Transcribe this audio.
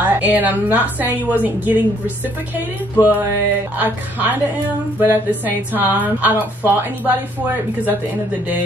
And I'm not saying it wasn't getting reciprocated, but I kind of am. But at the same time, I don't fault anybody for it, because at the end of the day,